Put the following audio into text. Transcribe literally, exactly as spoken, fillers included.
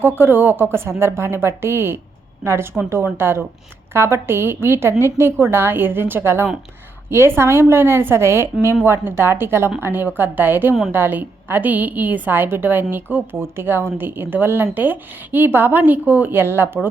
ఒక్కొక్కరు ఒక్కొక్క సందర్భాన్ని బట్టి నడుచుకుంటూ ఉంటారు. కాబట్టి వీటన్నిటినీ కూడా ఎదిరించగలం, ఏ సమయంలోనైనా సరే మేము వాటిని దాటిగలం అనే ఒక ధైర్యం ఉండాలి. అది ఈ సాయి బిడ్డవైన నీకు పూర్తిగా ఉంది. ఎందువల్లంటే ఈ బాబా నీకు ఎల్లప్పుడూ.